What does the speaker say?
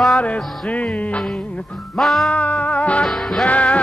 Seen my cat?